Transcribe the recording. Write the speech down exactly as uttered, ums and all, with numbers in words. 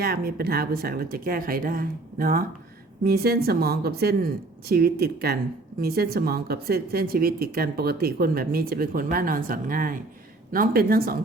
ยากมีปัญหาอุปสรรคเราจะแก้ไขได้เนาะมีเส้นสมองกับเส้นชีวิตติดกัน มีเส้นสมองกับเส้นเส้นชีวิตติดกัน ปกติคนแบบนี้จะเป็นคนว่านอนสอนง่าย น้องเป็นทั้งสอง